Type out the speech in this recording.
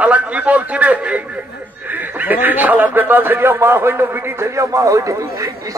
শালা কি বলছি রে, শালা বেটা ছেলিয়া মা হইল, বিটি ছেলিয়া মা হইল।